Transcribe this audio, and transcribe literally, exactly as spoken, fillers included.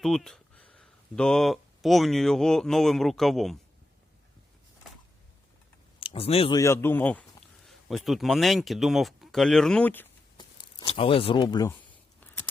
Тут доповню його новим рукавом. Знизу я думав, ось тут маленький, думав калірнуть, але зроблю.